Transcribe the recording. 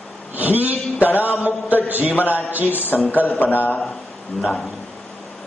ही तणावमुक्त जीवनाची संकल्पना नाही.